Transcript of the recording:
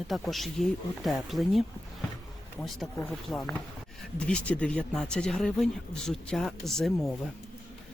Також є й утеплені. Ось такого плану. 219 гривень взуття зимове.